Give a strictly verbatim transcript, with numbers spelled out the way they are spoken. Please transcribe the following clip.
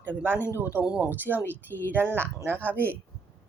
เดี๋ยวไปบ้านให้ดูตรงห่วงเชื่อมอีกทีด้านหลังนะคะพี่